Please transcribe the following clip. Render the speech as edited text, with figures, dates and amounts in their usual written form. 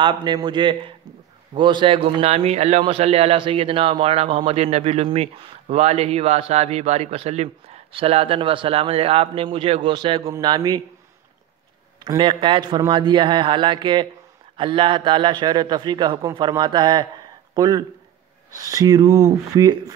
आपने मुझे गोशे गुमनामी, अल्लाहुम्मा सल्ली अला सय्यिदना मौलाना मुहम्मद नबील उम्मी वालिही व असहाबिही बारिक वसल्लम सलातन व सलामन। आपने मुझे गोशे गुमनामी में कैद फरमा दिया है, हालांकि अल्लाह ताला शैर तफरीह का हुक्म फरमाता है, कुल सीरू।